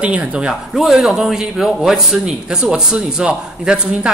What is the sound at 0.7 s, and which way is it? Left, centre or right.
A man's voice, centre.